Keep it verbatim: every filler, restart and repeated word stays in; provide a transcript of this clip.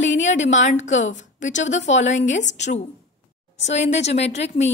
Linear demand curve, which of the following is true? So in the geometric mean,